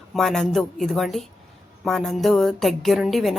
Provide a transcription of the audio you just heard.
మా నందు, ఇదిగోండి మా నందు దగ్గరుండి.